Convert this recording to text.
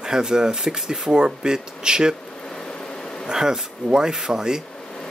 Has a 64-bit chip, has Wi-Fi.